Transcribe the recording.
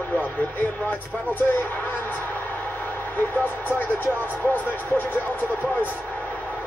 Run with Ian Wright's penalty, and he doesn't take the chance. Bosnich pushes it onto the post.